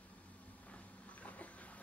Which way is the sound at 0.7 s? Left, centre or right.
Left.